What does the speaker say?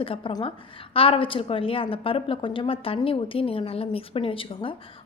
அதுக்கப்புறமா ஆற வச்சுருக்கோம் இல்லையா, அந்த பருப்பில் கொஞ்சமாக தண்ணி ஊற்றி நீங்கள் நல்லா மிக்ஸ் பண்ணி வச்சுக்கோங்க.